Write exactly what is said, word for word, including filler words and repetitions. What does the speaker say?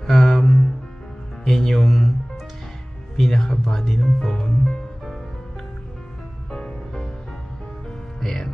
Um, yan yung pinaka-body ng phone. Ayan.